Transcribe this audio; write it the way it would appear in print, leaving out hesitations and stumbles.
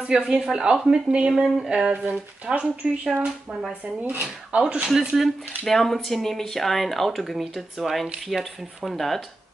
Was wir auf jeden Fall auch mitnehmen, sind Taschentücher, man weiß ja nie, Autoschlüssel. Wir haben uns hier nämlich ein Auto gemietet, so ein Fiat 500.